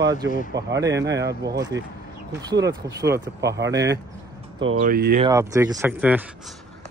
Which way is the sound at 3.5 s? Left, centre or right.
Right.